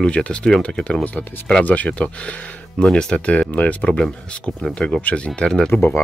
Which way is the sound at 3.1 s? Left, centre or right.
Left.